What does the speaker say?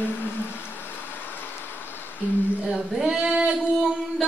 In Erwägung.